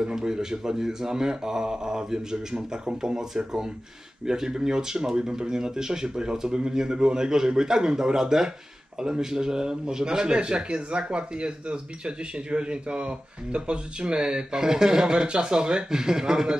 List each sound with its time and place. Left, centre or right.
0.0 s speech: right
14.6 s speech: right